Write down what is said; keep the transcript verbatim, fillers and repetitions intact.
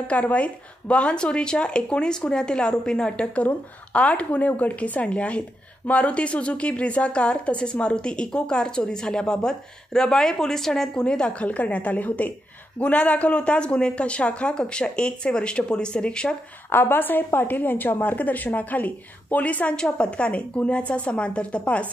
कारवाईत वाहन चोरीच्या एकोणीस गुन्ह्यातील आरोपींना अटक करून आठ गुन्हे उघडकीस आणले आहेत. मारुती Suzuki Brezza car तसेच मारुती इको कार चोरी झाल्याबाबत रबाळे पोलीस ठाण्यात गुन्हे दाखल करण्यात आले होते. गुन्हा दाखल होताच गुन्हे शाखा कक्ष एक चे वरिष्ठ पोलीस निरीक्षक आबासाहेब पाटील यांच्या मार्गदर्शनाखाली पोलिसांच्या पथकाने गुन्ह्याचा समांतर तपास.